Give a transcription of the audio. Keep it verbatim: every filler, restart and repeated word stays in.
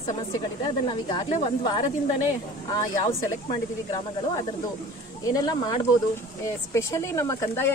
ಸಮಸ್ಯೆಗಳಿದೆ. ಅದನ್ನ ನಾವು ಈಗಾಗಲೇ ಒಂದು ವಾರದಿಂದನೇ ಯಾವ್ದು ಸೆಲೆಕ್ಟ್ ಮಾಡಿದೀವಿ ಗ್ರಾಮಗಳು, ಅದರದ್ದು ಏನೆಲ್ಲ ಮಾಡ್ಬೋದು, ಎಸ್ಪೆಷಲಿ ನಮ್ಮ ಕಂದಾಯ.